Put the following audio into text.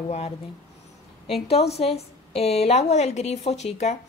Guarden. Entonces, el agua del grifo, chica,